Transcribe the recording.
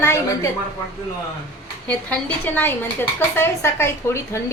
नाही म्हणते. बीमार पडते ना. हे थंडीचे नाही म्हणतात. कसं आहे, सकाळी थोडी थंडी.